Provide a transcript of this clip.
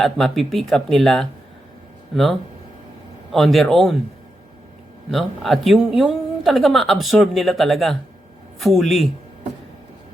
At mapipick up nila, no, on their own, no? At yung talaga ma-absorb nila talaga fully.